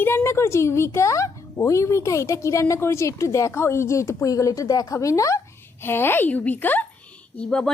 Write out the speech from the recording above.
কি রান্না করেছে ইউবিকা? ওই ইউবিকা, এটা কি রান্না করেছে একটু দেখাও। এই যে এটা পড়ে গেল, একটু দেখাবে না? হ্যাঁ ইউবিকা, ই বাবা।